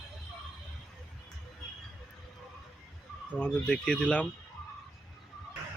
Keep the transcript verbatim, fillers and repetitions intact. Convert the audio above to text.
তোমাদের দেখিয়ে দিলাম।